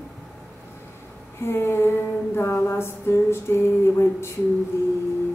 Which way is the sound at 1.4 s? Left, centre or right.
Left.